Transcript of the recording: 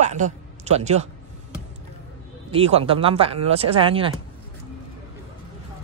Vạn thôi, chuẩn chưa? Đi khoảng tầm 5 vạn nó sẽ ra như này.